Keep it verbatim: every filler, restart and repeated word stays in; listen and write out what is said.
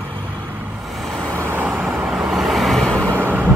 (no speech)